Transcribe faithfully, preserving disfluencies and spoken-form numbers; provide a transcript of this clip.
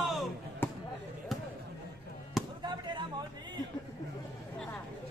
पुरखा बडेरा मौलवी।